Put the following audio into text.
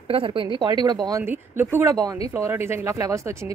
సరిపోయింది. క్వాలిటీ కూడా బాగుంది, లుక్ కూడా బాగుంది. ఫ్లోరల్ డిజైన్ ఇలా ఫ్లవర్స్ వచ్చింది.